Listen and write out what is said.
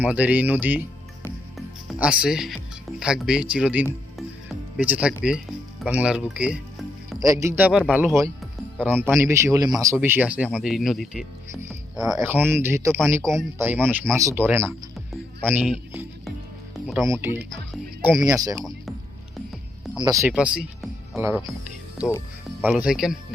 আমাদের এই নদী আছে, থাকবে, চিরদিন বেঁচে থাকবে বাংলার বুকে। তো একদিক দিয়ে আবার ভালো হয়, কারণ পানি বেশি হলে মাছও বেশি আসে আমাদের এই নদীতে। এখন যেহেতু পানি কম, তাই মানুষ মাছও ধরে না, পানি মোটামুটি কমই আছে এখন। আমরা সেফ আছি আল্লাহর রহমতে। তো ভালো থাকেন।